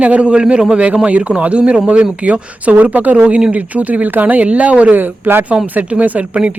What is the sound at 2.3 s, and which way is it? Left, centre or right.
Speech, right.